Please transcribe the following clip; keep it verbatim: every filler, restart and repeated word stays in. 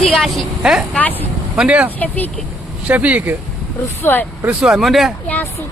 കാശി. ഏ? കാശി. മോന്റെ? ഷഫീഖ്. ഷഫീഖ്. റിസ്വാൻ. റിസ്വാൻ. മോന്റെ? യാസിൻ.